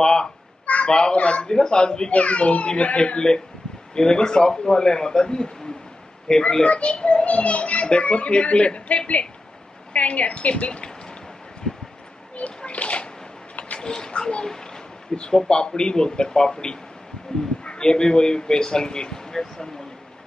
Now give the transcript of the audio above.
वाह वाह बनाती थी ना सास भी कभी बहू थी में थेपले। ये देखो सॉफ्ट वाले हैं माता जी थेपले, देखो थेपले थेपले खाएंगे थेपले। इसको पापड़ी बोलते हैं, पापड़ी। ये भी वही बेसन की।